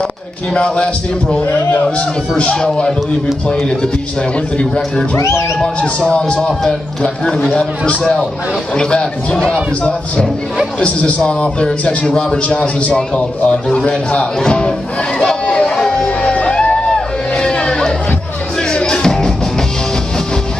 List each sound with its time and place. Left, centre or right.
1.8 s a man's voice: left
2.5 s a man's voice: centre
4.6 s a man's voice: left
10.8 s a man's voice: left
12.1 s a man's voice: centre
12.4 s a man's voice: left
12.9 s a man's voice: left
15.4 s music: left
15.7 s music: centre
16.7 s a sound: left
18.6 s music: left